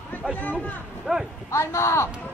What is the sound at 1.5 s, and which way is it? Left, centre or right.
Speech, left.